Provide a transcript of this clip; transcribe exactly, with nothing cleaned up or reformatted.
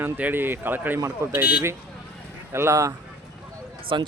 ಅಂತೇಳಿ ಕಳಕಳಿ ಮಾಡ್ಕೊಳ್ತಾ ಇದ್ದೀವಿ. ಎಲ್ಲ. ಸಂಚ.